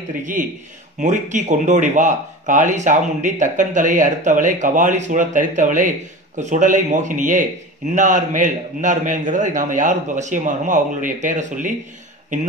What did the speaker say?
திருகி முறுக்கி கொண்டோடி வா. காளி சாமுண்டி தக்கன் தலையை அறுத்தவளே, கபாலி சூழ தரித்தவளே, சுடலை மோகினியே. இன்னார் மேல், இன்னார் மேல்ங்கிறத நாம் யார் இப்போ வசியமாகணுமோ அவங்களுடைய பேரை சொல்லி.